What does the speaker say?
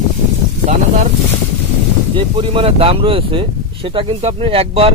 দানাদার যে পরিমাণে দাম রয়েছে সেটা কিন্তু আপনি একবার।